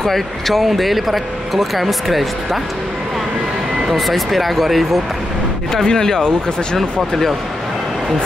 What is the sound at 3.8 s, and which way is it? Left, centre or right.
Speech, centre.